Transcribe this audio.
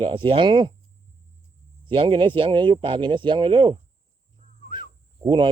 เสียง เสียงอยู่ไหน เสียงอยู่ไหน อยู่ปากนี่ไหม เสียงไปเร็ว คูหน่อย